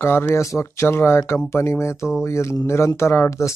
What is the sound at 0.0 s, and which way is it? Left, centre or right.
Speech, left.